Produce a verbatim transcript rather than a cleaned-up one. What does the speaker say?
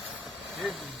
Here's